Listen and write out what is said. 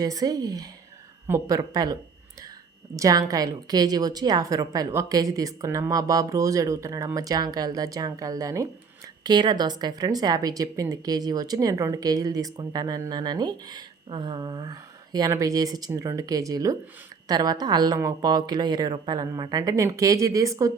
వచ్చేసి 30 రూపాయలు. జాంకాయలు కేజీ వచ్చి 50 రూపాయలు. ఒక కేజీ తీసుకున్నాం. మా బాబు రోజు అడుగుతున్నాడు, అమ్మ జాంకాయలుదా జాంకాయలుదా అని. కీరా దోసకాయ ఫ్రెండ్స్ 50 చెప్పింది కేజీ వచ్చి. నేను 2 కేజీలు తీసుకుంటానన్నానని 80 చేసి ఇచ్చింది 2 కేజీలు. తర్వాత అల్లం ఒక పావు కిలో 20 రూపాయలు అనమాట. అంటే నేను కేజీ.